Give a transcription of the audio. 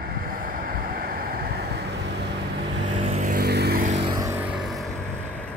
(no speech)